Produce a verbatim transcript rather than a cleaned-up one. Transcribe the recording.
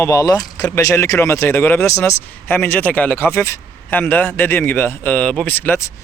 Bağlı kırk beş elli kilometreyi de görebilirsiniz. Hem ince tekerlek, hafif, hem de dediğim gibi e, bu bisiklet.